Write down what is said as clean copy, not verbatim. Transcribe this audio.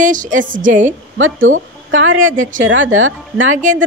S Jain ಮತ್ತು ಕಾರ್ಯಾಧ್ಯಕ್ಷರಾದ ನಾಗೇಂದ್ರ.